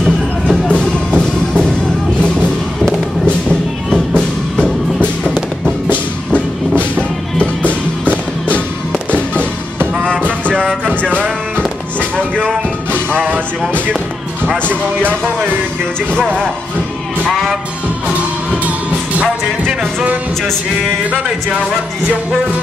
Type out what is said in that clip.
啊，感谢咱城隍宫啊，城隍金啊，城隍爷公的轿真鼓吼。啊，头前这两尊就是咱的谢发二将军。